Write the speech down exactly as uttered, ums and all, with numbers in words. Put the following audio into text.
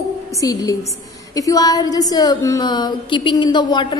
seed leaves. If you are just uh, um, uh, keeping in the water.